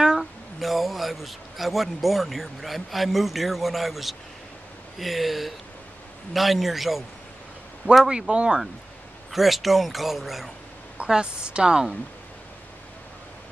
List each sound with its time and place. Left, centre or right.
0.2 s a man's voice: centre
8.3 s speech: right
9.3 s speech: centre
11.1 s speech: centre